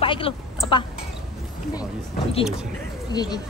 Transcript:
Pak iki lho, apa? Iki. Iki.